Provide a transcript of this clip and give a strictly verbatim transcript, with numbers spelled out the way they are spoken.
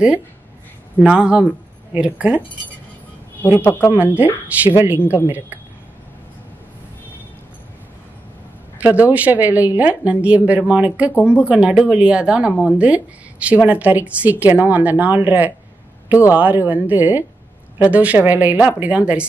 நாகம் இருக்குது, ஒரு பக்கம் வந்து சிவலிங்கம் இருக்குது. பிரதோஷ வேளையில் நந்தியம்பெருமானுக்கு கொம்புக்கு நடுவழியாக தான் நம்ம வந்து சிவனை தரிசிக்கணும். அந்த நாலரை டு ஆறு வந்து பிரதோஷ வேளையில் அப்படி தான் தரிசி.